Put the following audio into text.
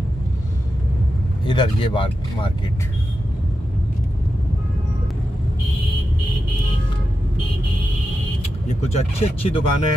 इधर ये मार्केट, ये कुछ अच्छी अच्छी दुकानें हैं।